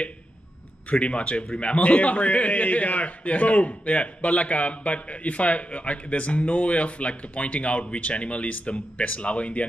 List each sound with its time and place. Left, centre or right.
0.9 s a man's voice: left